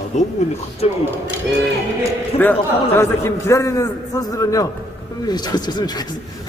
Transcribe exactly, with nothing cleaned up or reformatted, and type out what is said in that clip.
너무 근데 갑자기 예. 내가, 제가 봤을 때 기다리는 선수들은요, 형님이 졌으면 좋겠어요.